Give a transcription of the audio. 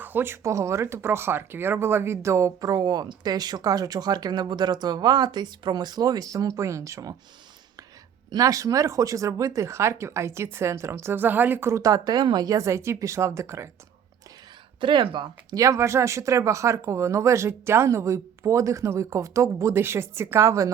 Хочу поговорити про Харків. Я робила відео про те, що кажуть, що Харків не буде розвиватись, промисловість, тому по-іншому. Наш мер хоче зробити Харків IT-центром. Це взагалі крута тема, я з IT пішла в декрет. Треба. Я вважаю, що треба Харкову нове життя, новий подих, новий ковток, буде щось цікаве.